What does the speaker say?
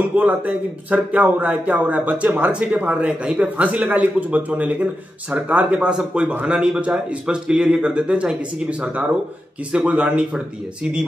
Call आते हैं कि सर क्या हो रहा है, क्या हो रहा है, बच्चे मार्कशीटें फाड़ रहे हैं, कहीं पे फांसी लगा ली कुछ बच्चों ने, लेकिन सरकार के पास अब कोई बहाना नहीं बचा है। स्पष्ट क्लियर ये कर देते हैं, चाहे किसी की भी सरकार हो, किससे कोई गांड नहीं फटती है, सीधी।